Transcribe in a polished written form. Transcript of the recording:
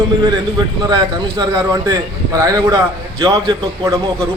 9,000 ఎందుకు పెట్టుకున్నారా కమిషనర్ గారు అంటే మరి ఆయన కూడా జవాబు చెప్పకపోవడము, ఒక.